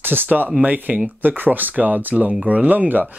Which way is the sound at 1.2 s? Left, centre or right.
Right.